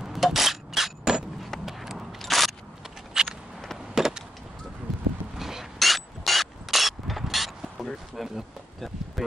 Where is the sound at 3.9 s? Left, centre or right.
Centre.